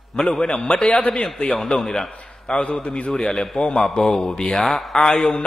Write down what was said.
မလုပ်ဘဲနဲ့ မတရားသဖြင့်သေအောင်လုပ်နေတာ။ သားဆိုးသမီးဆိုးတွေကလည်း ပေါ်မှာပေါ်ဗျာ။ အာယုံ